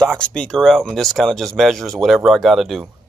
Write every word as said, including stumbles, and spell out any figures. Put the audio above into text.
Stock speaker out, and this kinda just measures whatever I gotta do.